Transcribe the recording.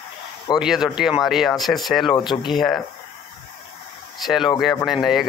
और ये झोटी हमारी यहाँ से सेल हो चुकी है, सेल हो गए अपने नए।